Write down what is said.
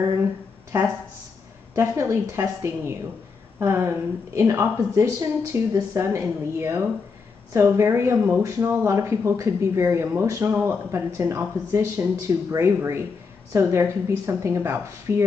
Tests, definitely testing you. In opposition to the sun in Leo, so very emotional. A lot of people could be very emotional, but it's in opposition to bravery. So there could be something about fear.